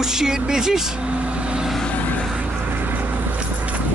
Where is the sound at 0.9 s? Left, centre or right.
Right.